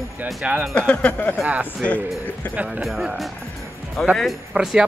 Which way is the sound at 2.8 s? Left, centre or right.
Centre.